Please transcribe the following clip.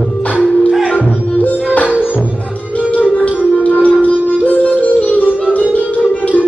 (no speech)